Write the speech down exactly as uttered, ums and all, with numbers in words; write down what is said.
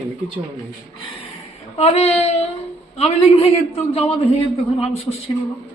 কিছু হবে না। আরে আমি লীগ ভেঙে দিত, জামাত ভেঙে দিত, কোনো আফসোস ছিল না।